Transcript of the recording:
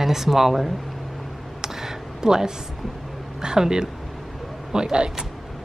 And it's smaller. Blessed. Alhamdulillah. Oh my god.